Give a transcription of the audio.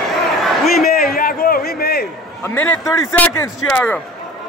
1,5, Iago, 1,5. A minute 30 seconds, Thiago.